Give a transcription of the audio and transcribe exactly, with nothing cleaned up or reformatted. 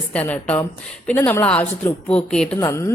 ടേസ്റ്റാണ് കേട്ടോ. പിന്നെ നമ്മൾ ആവശ്യത്തിന് ഉപ്പുമൊക്കെ ഇട്ട് നന്നായി.